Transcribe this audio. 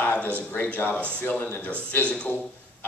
Does a great job of filling, and they're physical.